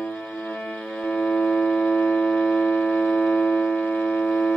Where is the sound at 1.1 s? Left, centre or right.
Left.